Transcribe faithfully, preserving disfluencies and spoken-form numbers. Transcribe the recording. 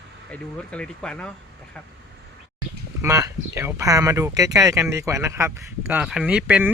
ไปดูรถกันเลยดีกว่าเนาะนะครับ มาเดี๋ยวพามาดูใกล้ ๆ กันดีกว่านะครับ ก็คันนี้เป็น